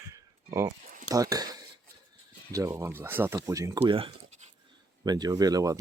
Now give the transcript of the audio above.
O, tak. Drzewo wam za to podziękuję. Będzie o wiele ładniejsze.